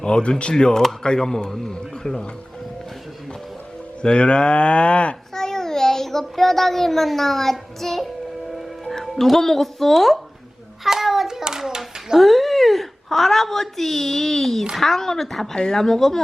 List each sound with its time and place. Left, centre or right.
0.0 s speech: left
0.5 s a man's voice: centre
4.0 s speech: left
5.3 s a child's voice: centre
7.8 s music: centre
8.9 s speech: centre
10.8 s hands: centre
12.2 s a woman's voice: centre
15.5 s speech: left
15.8 s a man's voice: centre